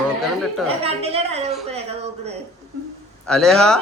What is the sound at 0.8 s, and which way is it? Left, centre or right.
Speech, centre.